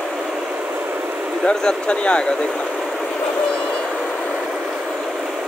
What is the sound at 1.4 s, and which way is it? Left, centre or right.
Speech, centre.